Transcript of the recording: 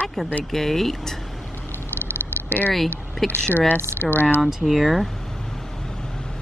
Back of the gate. Very picturesque around here.